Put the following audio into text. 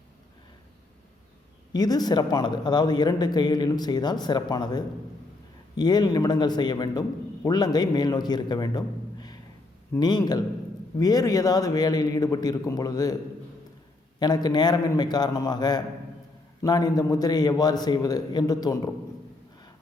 இது சிறப்பானது. அதாவது இரண்டு கைகளிலும் செய்தால் சிறப்பானது. 7 நிமிடங்கள் செய்ய வேண்டும். உள்ளங்கை மேல் நோக்கி இருக்க வேண்டும். நீங்கள் வேறு ஏதாவது வேலையில் ஈடுபட்டு இருக்கும் பொழுது எனக்கு நேரமின்மை காரணமாக நான் இந்த முத்திரையை எவ்வாறு செய்வது என்று தோன்றும்.